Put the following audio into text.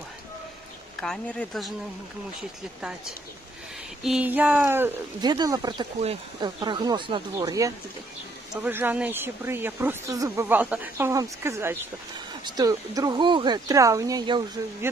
Камеры должны мусіць летать. І я ведала про такой прогноз надвор'я, паважаныя сябры, я просто забывала вам сказать, что 2 траўня я уже.